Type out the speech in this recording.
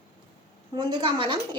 ముందుగా మనం